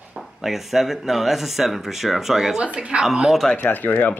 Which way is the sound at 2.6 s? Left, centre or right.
Right.